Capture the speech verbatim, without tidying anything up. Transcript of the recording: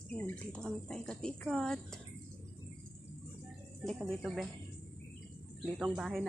Ayan, dito kami paikot-ikot. Hindi ka dito, be. Dito ang bahay.